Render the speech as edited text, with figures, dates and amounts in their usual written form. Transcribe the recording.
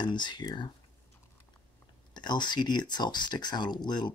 Ends here. The LCD itself sticks out a little.